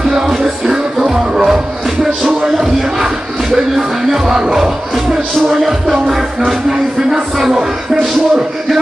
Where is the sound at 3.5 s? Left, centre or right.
Centre.